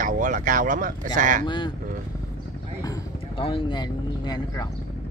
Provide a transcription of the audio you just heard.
Cầu là cao lắm á, xa. Ừ. Có nghe nước rồng.